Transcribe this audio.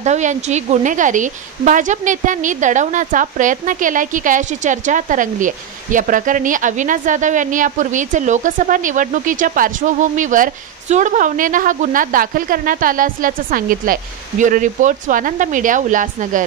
जाधव यांची गुन्हेगारी भाजप नेत्यांनी दडवण्याचा प्रयत्न केलाय की काय अशी चर्चा आता रंगली आहे. या प्रकरणी अविनाश जाधव यांनी यापूर्वीच लोकसभा निवडणुकीच्या पार्श्वभूमीवर सूड भावनेनं हा गुन्हा दाखल करण्यात आला असल्याचं सांगितलंय. Bureau report, Swanand media, Ulhasnagar.